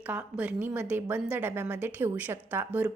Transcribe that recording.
एका भरणीमध्ये बंद डब्यामध्ये ठेवू शकता. भरपूर.